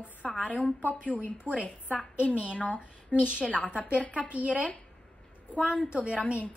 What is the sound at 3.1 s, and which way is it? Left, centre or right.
Speech, right.